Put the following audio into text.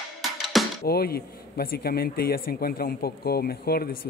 Hoy básicamente ya se encuentra un poco mejor de su